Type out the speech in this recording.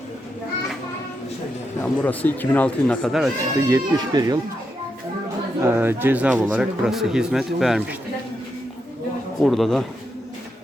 Yani burası 2006 yılına kadar açıktı. 71 yıl cezaevi olarak burası hizmet vermişti. Burada da.